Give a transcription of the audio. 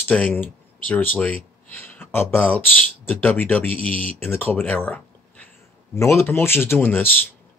Thing, seriously, about the WWE in the COVID era. No other promotion is doing this.